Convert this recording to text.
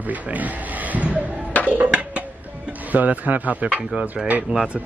Everything. So that's kind of how thrifting goes, right? Lots of